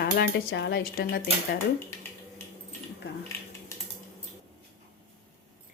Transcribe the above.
చాలా అంటే చాలా ఇష్టంగా తింటారు. ఇంకా.